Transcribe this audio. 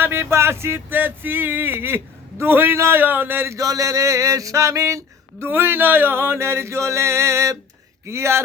আমি বাসিতেছি দুই নয়নের জলে রে স্বামীন, দুই নয়নের জলে। কি আর।